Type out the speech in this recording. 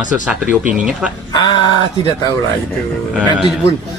Maksud Satrio Piningit, Pak? Ah, tidak tahu lah itu. Nanti pun.